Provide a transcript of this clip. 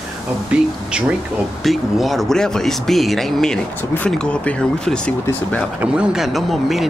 A big drink or big water, whatever. It's big, it ain't mini. So we finna go up in here and we finna see what this about. And we don't got no more mini.